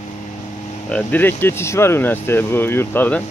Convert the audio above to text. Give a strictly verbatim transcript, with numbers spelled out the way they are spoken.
E, direkt geçiş var üniversiteye bu yurtlardan.